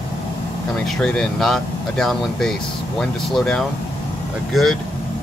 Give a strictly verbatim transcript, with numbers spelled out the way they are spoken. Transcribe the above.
Coming straight in, not a downwind base. When to slow down? A good